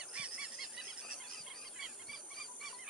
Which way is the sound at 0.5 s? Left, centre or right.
Centre.